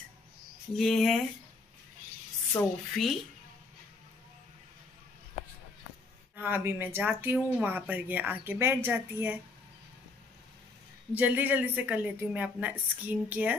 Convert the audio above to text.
ये है सोफी। हाँ, अभी मैं जाती हूँ वहाँ पर ये आके बैठ जाती है। जल्दी जल्दी से कर लेती हूँ मैं अपना स्किन केयर।